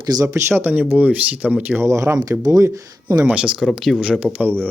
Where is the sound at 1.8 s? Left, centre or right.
Right.